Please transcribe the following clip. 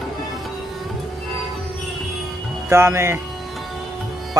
ତ ଆମେ।